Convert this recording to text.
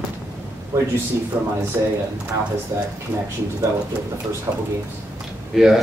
What did you see from Isaiah, and how has that connection developed over the first couple games? Yeah,